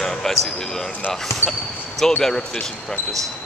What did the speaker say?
Basically learn. Nah, it's all about repetition, practice.